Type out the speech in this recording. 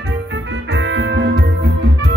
(no speech)